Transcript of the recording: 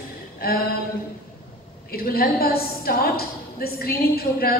It will help us start the screening program.